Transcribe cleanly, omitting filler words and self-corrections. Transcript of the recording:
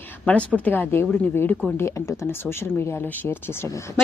మనస్ఫూర్తిగా దేవుడిని వేడుకోండి అంటూ తన సోషల్ మీడియాలో షేర్ చేసిన.